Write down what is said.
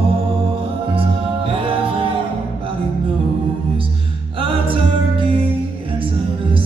Everybody knows a turkey and some.